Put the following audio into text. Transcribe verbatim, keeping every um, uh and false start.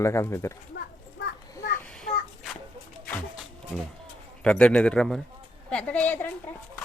ఇద్దరు పెద్ద ఎదురురా మరి. పెద్దడు ఎదురంటారా?